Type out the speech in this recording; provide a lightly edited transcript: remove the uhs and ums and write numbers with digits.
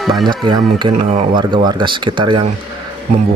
Banyak ya mungkin warga-warga sekitar yang membuka.